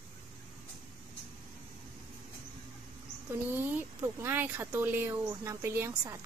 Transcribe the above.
ตัวนี้ปลูกง่ายค่ะโตเร็วนำไปเลี้ยงสัตว์